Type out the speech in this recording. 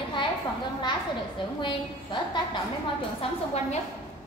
Như thế, phần gân lá sẽ được giữ nguyên và ít tác động đến môi trường sống xung quanh nhất.